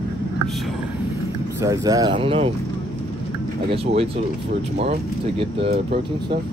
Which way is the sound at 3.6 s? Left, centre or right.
Centre.